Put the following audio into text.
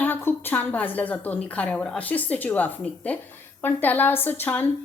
हा खूप छान भाजला जातो निखाऱ्यावर, अशीच त्याची वाफ निघते, पण त्याला असं छान.